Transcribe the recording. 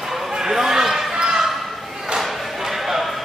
Bilang.